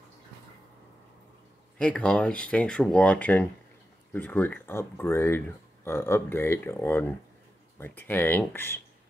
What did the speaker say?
Hey guys, thanks for watching. Here's a quick update on my tanks.